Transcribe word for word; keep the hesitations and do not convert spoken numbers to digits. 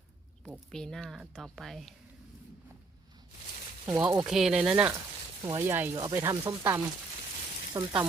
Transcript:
ปลูกปีหน้าต่อไป หัวโอเคเลยนะน่ะ หัวใหญ่อยู่เอาไปทำส้มตำส้มตำ